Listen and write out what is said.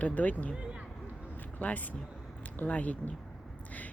Напередодні класні, лагідні.